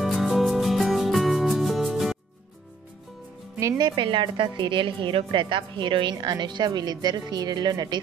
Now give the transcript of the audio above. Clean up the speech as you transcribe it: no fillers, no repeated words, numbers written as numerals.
Ninne Pelladata serial hero Pratap, heroine Anusha వీళ్ళిద్దరూ సీరియల్లో.